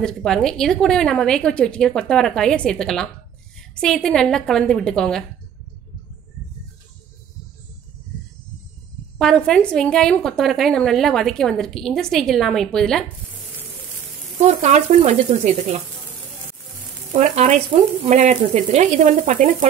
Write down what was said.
இருக்கு பாருங்கள். இது கூடவே நம்ம வேக வச்சு வச்சுக்கிற கொத்தவரக்காயை சேர்த்துக்கலாம். சேர்த்து நல்லா கலந்து விட்டுக்கோங்க. பாருங்கள் ஃப்ரெண்ட்ஸ், வெங்காயம் கொத்தவரக்காயும் நம்ம நல்லா வதக்கி வந்திருக்கு. இந்த ஸ்டேஜில் நாம் இப்போ இதில் ஒரு 1/4 ஸ்பூன் மஞ்சள் தூள் சேர்த்துக்கலாம். ஒரு அரை ஸ்பூன் மிளகாய் தூள் சேர்த்துக்கலாம். இது வந்து பார்த்திங்கன்னா